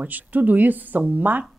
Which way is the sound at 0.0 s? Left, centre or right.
Right.